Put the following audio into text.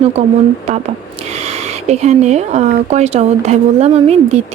Common পাবা। এখানে কয়টা অধ্যায় বললাম আমি?